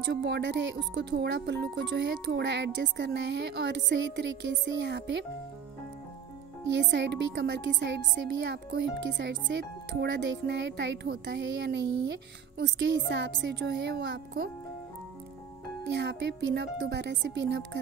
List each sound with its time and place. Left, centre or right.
0.0 s speech: right
6.7 s speech: right
9.1 s speech: right
15.9 s speech: right